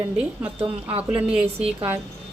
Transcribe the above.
అండి. మొత్తం ఆకులన్నీ వేసి.